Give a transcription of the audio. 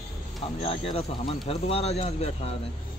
हम जाके रहे तो हमन फिर दोबारा जांच बैठा दें।